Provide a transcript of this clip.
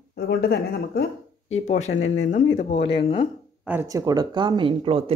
അതുകൊണ്ട് തന്നെ നമുക്ക് ഈ പോർഷനിൽ നിന്നും ഇതുപോലെ അങ്ങ് വരച്ച് കൊടുക്കാം മെയിൻ ക്ലോത്തിൽ.